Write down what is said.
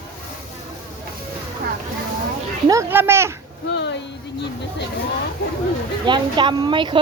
นึกละแม่ เคยได้ยินนะเสียง ยังจำไม่เค